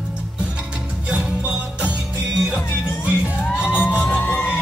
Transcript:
ʻIa mataʻi te raʻi nui, haʻamanaʻo.